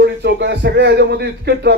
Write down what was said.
चौक, या सगळ्या ह्याच्यामध्ये इतके ट्रॅफिक.